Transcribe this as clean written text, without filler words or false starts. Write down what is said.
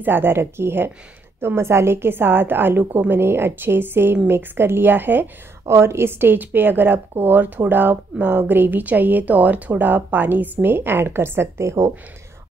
ज़्यादा रखी है। तो मसाले के साथ आलू को मैंने अच्छे से मिक्स कर लिया है। और इस स्टेज पे अगर आपको और थोड़ा ग्रेवी चाहिए तो और थोड़ा पानी इसमें ऐड कर सकते हो।